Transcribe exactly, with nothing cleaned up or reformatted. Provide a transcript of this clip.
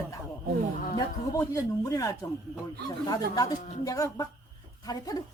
어머. 내가 그거 보고 진짜 눈물이 날 정도. 나도 나도 내가 막 다리 펴도.